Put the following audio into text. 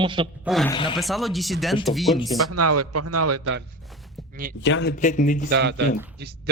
Що Написало Dissident Що, Wins. Погнали, погнали далі. Ні, Я не, блядь, не да. дисидент.